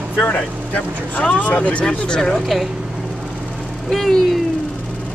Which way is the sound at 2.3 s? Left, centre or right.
Centre.